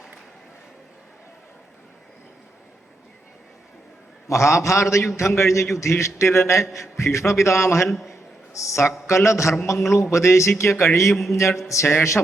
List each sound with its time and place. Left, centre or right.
4.3 s a man's voice: left
7.9 s a man's voice: centre
8.5 s a man's voice: left
11.1 s a man's voice: centre
11.3 s a man's voice: left